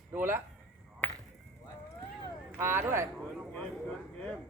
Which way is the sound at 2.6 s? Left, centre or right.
Right.